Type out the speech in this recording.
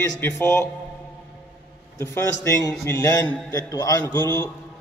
Before, the first thing we learned that to our Guru.